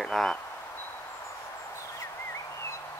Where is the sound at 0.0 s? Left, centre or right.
Centre.